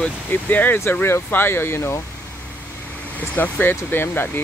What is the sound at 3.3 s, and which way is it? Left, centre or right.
Speech, left.